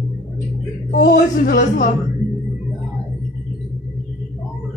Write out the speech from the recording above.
Oj, jsem vylezla.